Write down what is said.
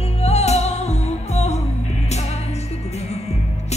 Long as the ground.